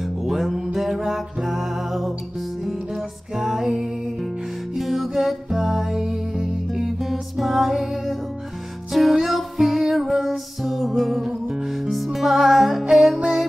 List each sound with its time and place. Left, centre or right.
0.0 s music: centre
3.3 s music: centre
11.7 s music: centre